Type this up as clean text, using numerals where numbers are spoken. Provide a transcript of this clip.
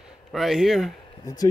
Right here, until